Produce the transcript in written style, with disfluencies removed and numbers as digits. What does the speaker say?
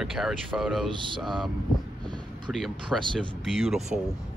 Undercarriage photos, pretty impressive, beautiful.